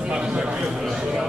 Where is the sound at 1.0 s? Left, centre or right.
Centre.